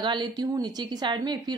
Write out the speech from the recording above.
लगा लेती हूँ नीचे की साइड में। फिर।